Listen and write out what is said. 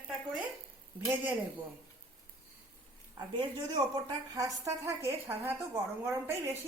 একটা করে ভেজে নেব। আর বেশ যদি ওপরটা খাস্তা থাকে, সাধারণত গরম গরমটাই বেশি।